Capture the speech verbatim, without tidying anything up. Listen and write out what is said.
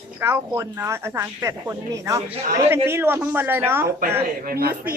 เก้าคนเนาะเออสามแปดคนนี่เนาะอันนี้เป็นปี้รวมทั้งหมดเลยเนาะอ่ะมีอยู่สี่